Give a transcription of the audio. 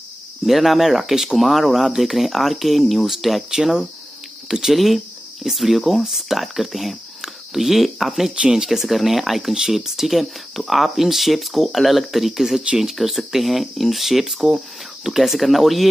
मेरा नाम है राकेश कुमार और आप देख रहे हैं RK news tech channel. तो चलिए इस वीडियो को स्टार्ट करते हैं। तो ये आपने चेंज कैसे करने हैं आइकन शेप्स, ठीक है। तो आप इन शेप्स को अलग अलग तरीके से चेंज कर सकते हैं इन शेप्स को, तो कैसे करना। और ये